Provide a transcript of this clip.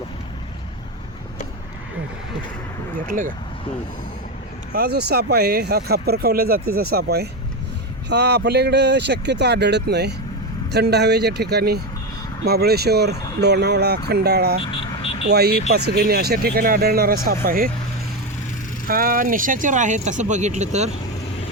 घेतलं का? हा जो साप आहे हा खापरखवल्या जातीचा साप आहे. हा आपल्याकडं शक्यतो आढळत नाही. थंड हवेच्या ठिकाणी महाबळेश्वर, लोणावळा, खंडाळा, वाई, पाचगणी अशा ठिकाणी आढळणारा साप आहे. हा निशाचर आहे तसं बघितलं तर.